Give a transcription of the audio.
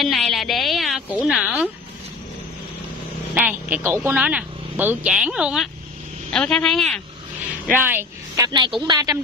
Bên này là để củ nở. Đây, cái củ của nó nè, bự chảng luôn á. Để quý khách thấy ha. Rồi, cặp này cũng 350.